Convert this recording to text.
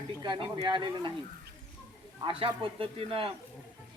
ठिकाणी मिळालेलं नाही. अशा पद्धतीनं.